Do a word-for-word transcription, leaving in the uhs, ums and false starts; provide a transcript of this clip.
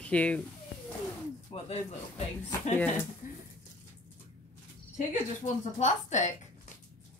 Cute. What, those little things? Yeah. Tigger just wants a plastic.